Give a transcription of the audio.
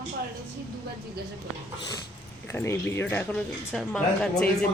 এখানে এই ভিডিওটা এখনো চলছে। আর মা খাচ্ছে এই যে।